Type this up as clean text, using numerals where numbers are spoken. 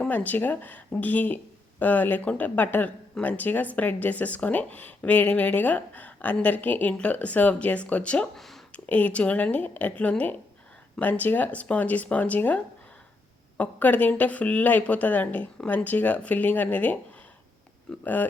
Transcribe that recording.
మంచిగా ఘీ లేకుంటే బటర్ మంచిగా స్ప్రెడ్ చేసేసుకొని వేడి వేడిగా అందరికీ ఇంట్లో సర్వ్ చేసుకోవచ్చు. ఇది చూడండి ఎట్లుంది, మంచిగా స్పాంజీ స్పాంజీగా ఒక్కటి తింటే ఫుల్ అయిపోతుందండి. మంచిగా ఫిల్లింగ్ అనేది.